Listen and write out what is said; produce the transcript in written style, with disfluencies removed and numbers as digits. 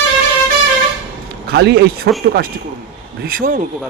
খালি এই ছোট্ট কাজটি করুন, ভীষণ উপকার।